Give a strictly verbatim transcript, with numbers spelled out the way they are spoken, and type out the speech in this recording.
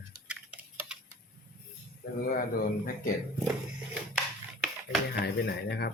ไม่รู้ว่าโดนแพ็กเกจ ไม่ได้หายไปไหนนะครับ